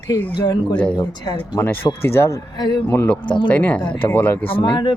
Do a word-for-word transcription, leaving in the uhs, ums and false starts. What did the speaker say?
Join করে যাই হোক, নিয়েছে আর কি। মানে শক্তি যার মূল্য তার, তাই না? এটা হ্যাঁ। বলার কিছু নেই। আমার।